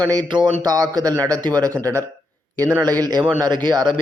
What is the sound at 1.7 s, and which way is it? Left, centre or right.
Speech, right.